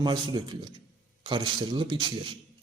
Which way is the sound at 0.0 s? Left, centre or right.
Centre.